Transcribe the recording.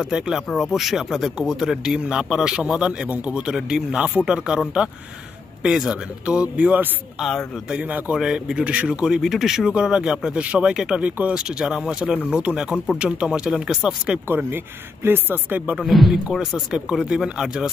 দেখলে আপনারা অবশ্যই আপনাদের কবুতরের ডিম না পারার সমাধান এবং কবুতরের ডিম না ফোটার কারণটা পেয়ে যাবেন। তো ভিউয়ার্স, আর দেরি না করে ভিডিওটি শুরু করি। ভিডিওটি শুরু করার আগে আপনাদের সবাইকে একটা রিকোয়েস্ট, যারা আমার চ্যানেল নতুন এখন পর্যন্ত আমার চ্যানেলকে সাবস্ক্রাইব করেননি, প্লিজ সাবস্ক্রাইব বাটনে ক্লিক করে সাবস্ক্রাইব করে দিবেন। আর যারা